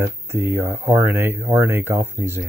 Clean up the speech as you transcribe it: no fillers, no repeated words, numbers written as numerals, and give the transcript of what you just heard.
At the R&A Golf Museum.